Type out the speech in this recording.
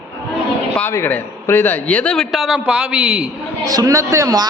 பாவி கிடையாது. புரியுதா? எதை விட்டாதான் பாவி? சுன்னத்தே.